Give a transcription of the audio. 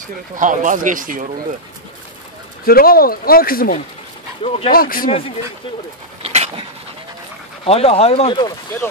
Ha, vazgeçti, yoruldu. Zero al, al kızım onu. Al kızım onu. Aga hayvan.